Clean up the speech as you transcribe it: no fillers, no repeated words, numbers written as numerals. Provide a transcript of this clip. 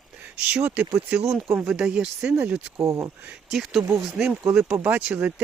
Що ти поцілунком видаєш Сина Людського? Ті, хто був з ним, коли побачили те,